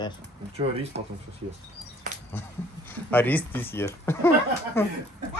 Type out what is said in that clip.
Ну что, рис потом все съест. А рис ты съешь.